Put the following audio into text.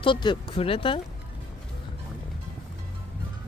撮ってくれた？